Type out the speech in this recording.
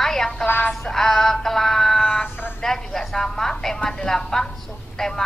Yang kelas rendah juga sama, tema 8 subtema.